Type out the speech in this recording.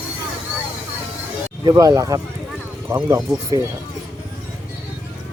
เรียบร้อยแล้วครับ ของดองบุฟเฟ่ต์ครับ